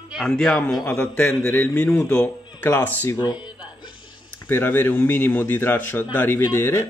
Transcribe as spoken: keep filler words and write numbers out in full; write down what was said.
Andiamo ad attendere il minuto classico per avere un minimo di traccia da rivedere.